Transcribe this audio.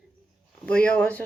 Боялася.